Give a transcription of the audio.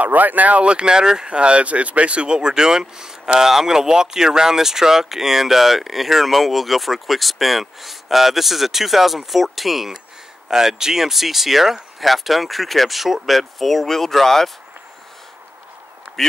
Right now, looking at her, it's basically what we're doing. I'm going to walk you around this truck, and here in a moment we'll go for a quick spin. This is a 2014 GMC Sierra, half-ton crew cab short bed, four-wheel drive.